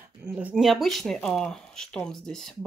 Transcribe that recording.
Необычный, а что он здесь?